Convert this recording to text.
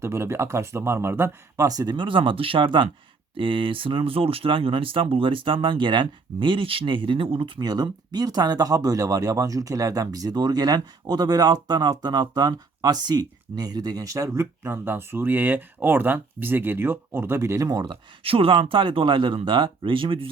Da böyle bir akarsuda Marmara'dan bahsedemiyoruz ama dışarıdan sınırımızı oluşturan Yunanistan, Bulgaristan'dan gelen Meriç Nehri'ni unutmayalım. Bir tane daha böyle var yabancı ülkelerden bize doğru gelen. O da böyle alttan alttan alttan Asi Nehri de gençler Lübnan'dan Suriye'ye, oradan bize geliyor. Onu da bilelim orada. Şurada Antalya dolaylarında rejimi